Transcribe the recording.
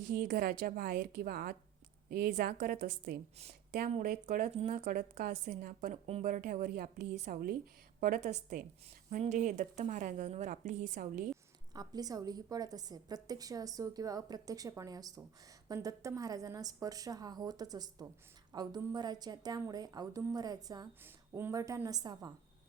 ही घराच्या बाहेर किंवा आत ये जा करत असते. त्यामुळे कळत न कळत का असेना, पण उंबरठ्यावर ही आपली ही सावली पडत असते. म्हणजे हे दत्त महाराजांवर आपली सावली ही पडत असते. प्रत्यक्ष असो किंवा अप्रत्यक्षपणे असो, पण दत्त महाराजांना स्पर्श हा होतच असतो औदुंबराच्या. त्यामुळे औदुंबराचा उंबरठा नसावा.